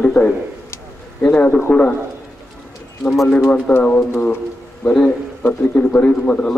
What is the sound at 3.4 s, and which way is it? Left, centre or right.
Speech, left.